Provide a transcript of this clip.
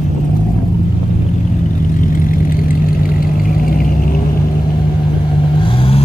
(no speech)